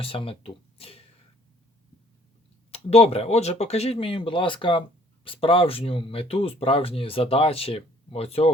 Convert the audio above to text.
Мету. Добре, отже, покажіть мені, будь ласка, справжню мету, справжні задачі оцього.